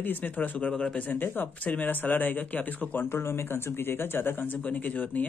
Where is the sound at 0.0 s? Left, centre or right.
Left.